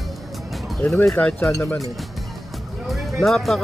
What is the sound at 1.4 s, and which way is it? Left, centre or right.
Speech, left.